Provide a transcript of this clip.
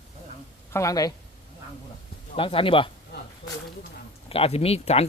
ข้างหลังไหน หลังศาลนี่บ่ ก็อาจจะมีศาล